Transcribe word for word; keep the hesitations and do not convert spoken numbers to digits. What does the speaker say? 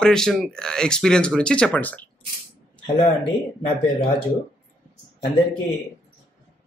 Operation experience గురించి చెప్పండి sir. Hello అండి, నా పేరు రాజు. అందరికీ.